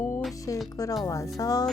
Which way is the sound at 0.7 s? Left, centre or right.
Left.